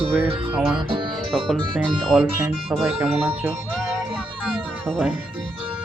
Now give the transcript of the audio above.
আমার সকল friend, all friend, সবাই কেমন আছো সবাই?